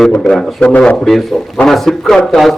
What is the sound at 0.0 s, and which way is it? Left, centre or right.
Speech, centre.